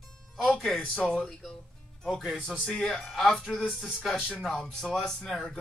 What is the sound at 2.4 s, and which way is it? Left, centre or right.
Speech, centre.